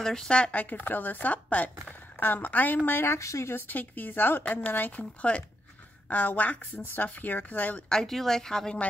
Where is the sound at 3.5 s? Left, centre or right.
Left.